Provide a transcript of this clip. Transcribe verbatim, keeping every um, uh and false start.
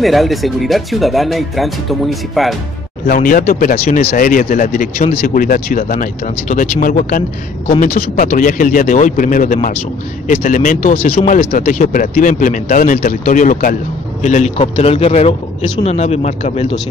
General de Seguridad Ciudadana y Tránsito Municipal. La Unidad de Operaciones Aéreas de la Dirección de Seguridad Ciudadana y Tránsito de Chimalhuacán comenzó su patrullaje el día de hoy, primero de marzo. Este elemento se suma a la estrategia operativa implementada en el territorio local. El helicóptero El Guerrero es una nave marca Bell.